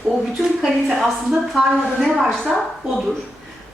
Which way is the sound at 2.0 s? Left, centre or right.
Centre.